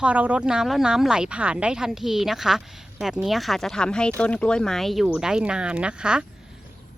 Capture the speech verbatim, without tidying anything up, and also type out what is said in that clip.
พอเรารดน้ำแล้วน้ำไหลผ่านได้ทันทีนะคะ แบบนี้ค่ะจะทำให้ต้นกล้วยไม้อยู่ได้นานนะคะ